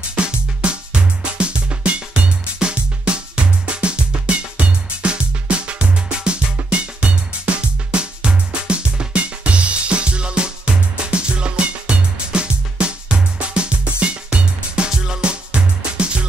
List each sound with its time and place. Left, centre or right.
0.1 s music: right